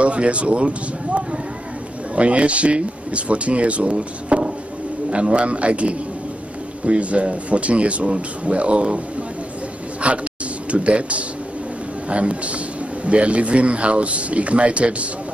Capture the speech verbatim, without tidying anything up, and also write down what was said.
twelve years old, Onyeshi is fourteen years old, and one Agi, who is uh, fourteen years old, were all hacked to death and their living house ignited.